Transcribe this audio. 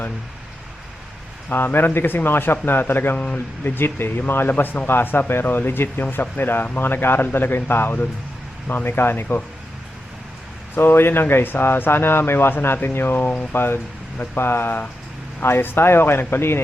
Meron din kasing mga shop na talagang legit eh. Yung mga labas ng kasa pero legit yung shop nila. Mga nag-aral talaga yung tao dun. Mga mekaniko. So, yun lang guys. Sana maiwasan natin yung pag nagpa-ayos tayo, kaya nagpalinis.